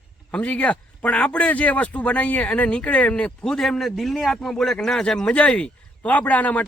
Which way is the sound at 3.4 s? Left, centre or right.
Centre.